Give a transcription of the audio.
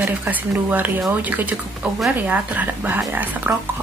Syarif Kasim II Riau juga cukup aware ya terhadap bahaya asap rokok.